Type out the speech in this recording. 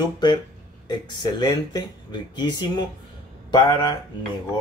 Súper excelente, riquísimo para negocios.